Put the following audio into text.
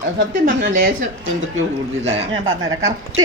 സത്യം പറഞ്ഞാൽ ലേശം എന്തൊക്കെയോ കൂടുതലാണ്. ഞാൻ പറഞ്ഞുതരാം കറക്റ്റ്.